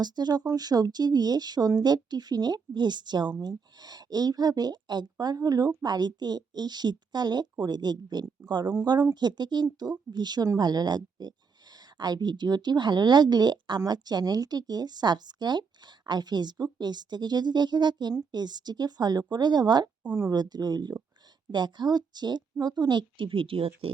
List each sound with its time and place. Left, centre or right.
0.0 s a woman's voice: right